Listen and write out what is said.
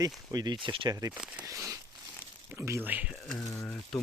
Ой, дивіться, ще гриб білий.